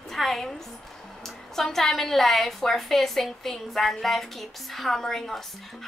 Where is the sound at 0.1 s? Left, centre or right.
Centre.